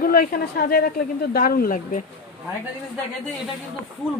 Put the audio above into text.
এগুলো এখানে সাজায় রাখলে কিন্তু দারুণ লাগবে। আরেকটা জিনিস দেখাই দিই, এটা কিন্তু ফুল।